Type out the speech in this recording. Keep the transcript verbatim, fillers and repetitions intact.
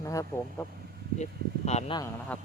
นะครับผมก็ ฐานนั่งนะครับ